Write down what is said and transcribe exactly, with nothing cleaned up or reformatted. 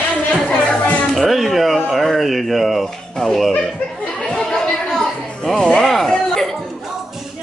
There you go. There you go. I love it. All right.